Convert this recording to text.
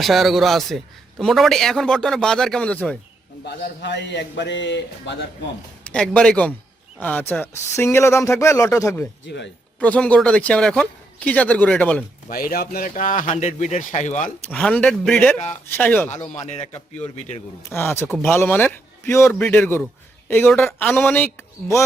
বাসায় আরো গরু আছে। তো মোটামুটি এখন বর্তমানে বাজার কেমন যাচ্ছে ভাই? বাজার ভাই একবারে বাজার কম। একবারেই কম। আচ্ছা, সিঙ্গেলও দাম থাকবে, লটও থাকবে। জি ভাই। প্রথম গরুটা দেখছি আমরা এখন, কি জাতের গরু এটা বলেন? ভাই এটা আপনার একটা 100 বিটের শাহিওয়াল। 100 ব্রিডের শাহিওয়াল, ভালো মানের একটা পিওর বিটের গরু। আচ্ছা, খুব ভালো মানের পিওর ব্রিডের গরু। এই গরুটার আনুমানিক বয়স?